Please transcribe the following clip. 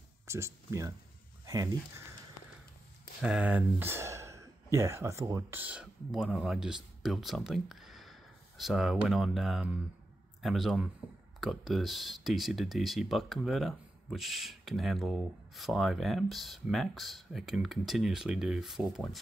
Just, you know, handy. And yeah, I thought, why don't I just build something? So I went on Amazon, got this DC to DC buck converter, which can handle 5 amps max. It can continuously do 4.5.